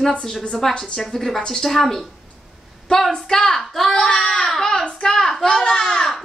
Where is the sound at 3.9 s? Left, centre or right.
Left.